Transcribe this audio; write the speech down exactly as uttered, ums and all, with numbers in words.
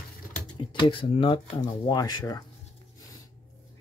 It takes a nut and a washer.